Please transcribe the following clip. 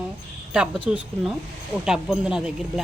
Tub చూసుకున్నాం. ఒక tub ఉంది నా దగ్గర.